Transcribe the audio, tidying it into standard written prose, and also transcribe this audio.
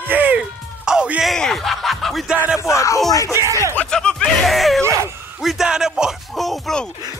Yeah. Oh yeah. We down that boy pool blue. What's up, a Yeah. We down that boy pool blue.